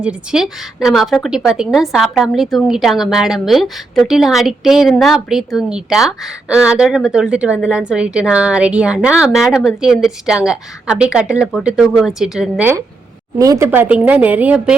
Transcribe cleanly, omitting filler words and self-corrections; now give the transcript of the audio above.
முடிஞ்சிருச்சு. நம்ம அஃப்ராக்குட்டி பார்த்திங்கன்னா சாப்பிடாமலே தூங்கிட்டாங்க. மேடமு தொட்டியில் ஆடிக்கிட்டே இருந்தால் அப்படியே தூங்கிட்டா. அதோட நம்ம தொழுதுட்டு வந்துடலான்னு சொல்லிட்டு நான் ரெடி ஆனால் மேடம் வந்துட்டு எந்திரிச்சிட்டாங்க. அப்படியே கட்டிலில் போட்டு தூங்க வச்சுட்டு இருந்தேன். நேற்று பார்த்தீங்கன்னா நிறைய பேர்.